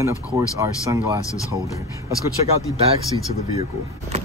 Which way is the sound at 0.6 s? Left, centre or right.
Centre.